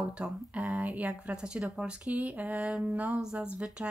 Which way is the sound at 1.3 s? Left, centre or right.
Centre.